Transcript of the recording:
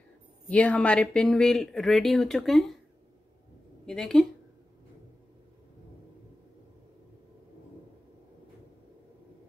ये हमारे pin wheel ready हो चुके हैं, ये देखें।